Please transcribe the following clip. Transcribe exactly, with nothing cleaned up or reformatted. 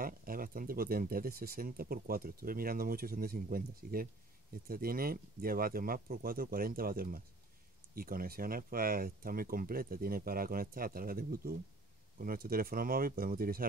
Es bastante potente, es de sesenta por cuatro. Estuve mirando mucho y son de cincuenta, así que esta tiene diez vatios más por cuatro, cuarenta vatios más. Y conexiones, pues está muy completa, tiene para conectar a través de Bluetooth con nuestro teléfono móvil, podemos utilizar.